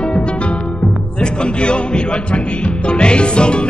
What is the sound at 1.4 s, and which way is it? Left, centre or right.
Music, left.